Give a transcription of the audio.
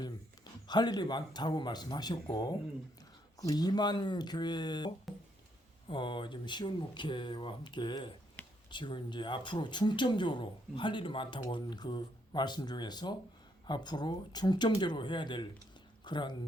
할 일이 많다고 말씀하셨고 그 이만 교회 지금 시온 목회와 함께 지금 이제 앞으로 중점적으로 할 일이 많다고 한 그 말씀 중에서 앞으로 중점적으로 해야 될 그런.